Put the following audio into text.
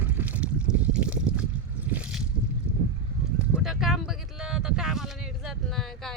कुठं काम बघितलं तर कामाला नीट जात नाही काय.